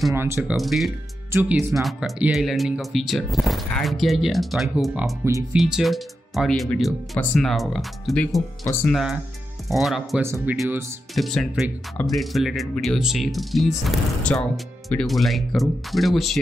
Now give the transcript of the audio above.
Launcher का update, जो कि इसमें आपका AI learning का फीचर ऐड किया गया। तो I hope आपको ये फीचर और ये वीडियो पसंद आया होगा। तो देखो पसंद आया और आपको ऐसा videos, tips and trick, update related videos चाहिए तो प्लीज़ जाओ वीडियो को लाइक करो, वीडियो को शेयर।